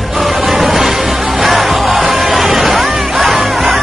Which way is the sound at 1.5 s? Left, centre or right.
Centre.